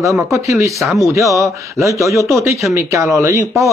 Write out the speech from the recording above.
Ntawd mas koj thiaj li xav mus thiab os. Lawv cov yuav tuaj teb chaws Amelikas los lawv yeej paub.